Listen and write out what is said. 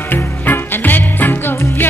And let you go.